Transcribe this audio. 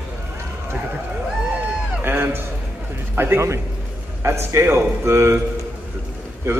And I think at scale, the